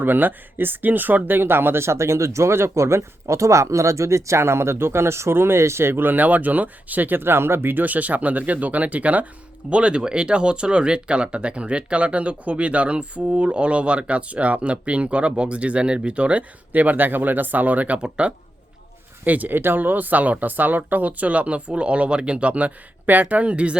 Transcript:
করবেন না, স্ক্রিনশট দিয়ে কিন্তু আমাদের সাথে কিন্তু যোগাযোগ করবেন। অথবা আপনারা যদি চান আমাদের দোকানের শোরুমে এসে এগুলো নেওয়ার জন্য, সেক্ষেত্রে আমরা ভিডিও শেষে আপনাদেরকে দোকানের ঠিকানা বলে দিব। এটা হচ্ছিল রেড কালারটা, দেখেন রেড কালারটা কিন্তু খুবই দারুণ, ফুল অল ওভার কাজ আপনার প্রিন্ট করা বক্স ডিজাইনের ভিতরে। তো এবার দেখা বলে এটা সালোয়ারের কাপড়টা। এই যে এটা হলো সালোয়ারটা, সালোয়ারটা হচ্ছে হলো আপনার ফুল অল ওভার কিন্তু আপনার প্যাটার্ন ডিজাইন।